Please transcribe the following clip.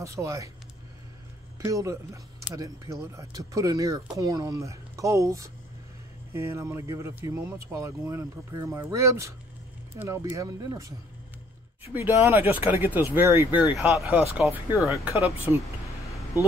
So I peeled it. I didn't peel it. I put an ear of corn on the coals, and I'm going to give it a few moments while I go in and prepare my ribs, and I'll be having dinner soon. Should be done. I just got to get this very, very hot husk off here. I cut up some